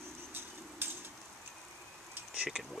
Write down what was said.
Chicken.